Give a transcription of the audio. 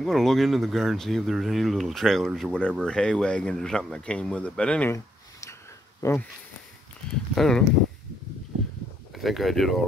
I'm going to look into the garden, see if there's any little trailers or whatever, hay wagons or something that came with it. But anyway, well, I don't know. I think I did all